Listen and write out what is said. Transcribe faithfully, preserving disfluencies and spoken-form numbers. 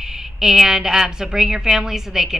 And um, so bring your family so they can